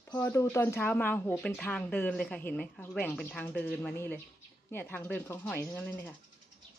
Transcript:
พอดูตอนเช้ามาโหเป็นทางเดินเลยค่ะ เห็นไหมคะแหว่งเป็นทางเดินมานี่เลย เนี่ยทางเดินของหอยทั้งนั้นเลยค่ะ